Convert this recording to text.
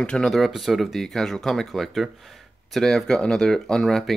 To another episode of the Casual Comic Collector. Today I've got another unwrapping.